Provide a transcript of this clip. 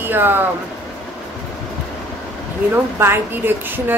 You know, bi-directional.